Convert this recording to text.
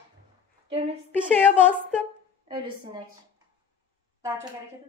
Görmek ister Bir şeye bastım. Ölü sinek. Daha çok hareket.